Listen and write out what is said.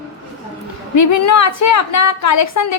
বিভিন্ন আছে, আপনার কালেকশান।